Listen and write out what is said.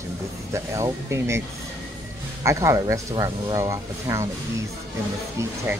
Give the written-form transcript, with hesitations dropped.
This is the El Fenix. I call it Restaurant Row off of Town East in Mesquite, Texas.